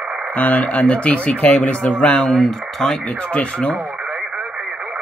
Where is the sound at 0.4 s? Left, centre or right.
Left.